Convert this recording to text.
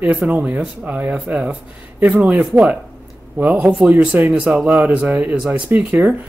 If and only if, IFF. If and only if what? Well, hopefully you're saying this out loud as I speak here.